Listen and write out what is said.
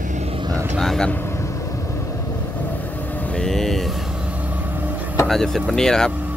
ทางกัน นี่ น่าจะเสร็จวันนี้นะครับ